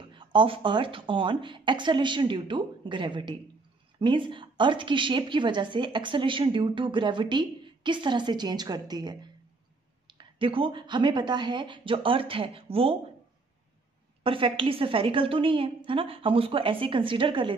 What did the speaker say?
Of earth on acceleration due to gravity. Means earth की shape की वजह से acceleration due to gravity किस तरह से चेंज करती है। देखो, हमें पता है जो अर्थ है वो परफेक्टली स्फेरिकल तो नहीं है, है ना, हम उसको ऐसे कंसीडर कर लेते।